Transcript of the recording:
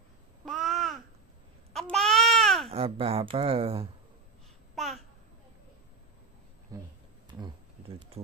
Ba. Ba. Ba. Ba. Ba.